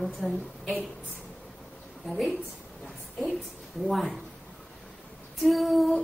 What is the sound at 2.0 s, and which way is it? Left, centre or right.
Speech, centre.